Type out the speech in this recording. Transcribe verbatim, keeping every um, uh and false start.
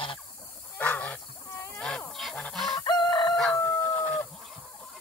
I know.